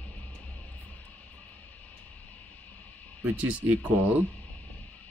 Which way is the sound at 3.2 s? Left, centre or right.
Right.